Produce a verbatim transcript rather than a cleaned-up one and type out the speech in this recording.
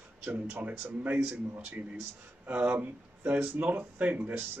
gin and tonics, amazing martinis. Um, there's not a thing this.